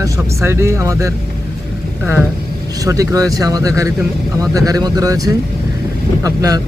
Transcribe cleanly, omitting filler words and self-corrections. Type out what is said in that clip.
সব সাইডেই আমাদের সঠিক রয়েছে। আমাদের গাড়ির মধ্যে রয়েছে আপনার।